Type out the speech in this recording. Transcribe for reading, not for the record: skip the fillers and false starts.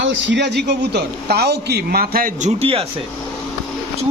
সিরাজি কবুতর, তাও কি মাথায় ঝুটি আছে।